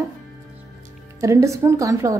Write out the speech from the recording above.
2 spoon cornflour.